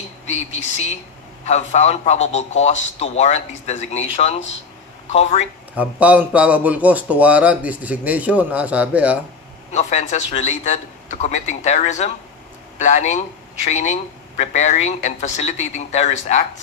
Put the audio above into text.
The ATC have found probable cause to warrant these designations, covering Have found probable cause to warrant this designation, ah, sabi ah. offenses related to committing terrorism, planning, training, preparing, and facilitating terrorist acts.